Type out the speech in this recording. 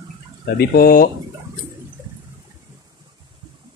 Tabi po.